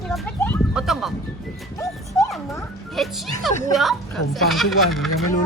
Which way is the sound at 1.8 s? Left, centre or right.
Centre.